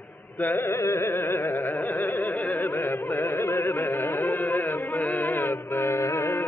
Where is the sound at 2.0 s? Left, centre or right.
Left.